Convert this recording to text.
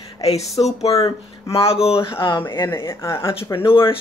A super mogul and entrepreneur.